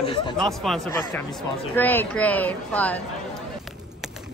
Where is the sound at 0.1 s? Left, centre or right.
Centre.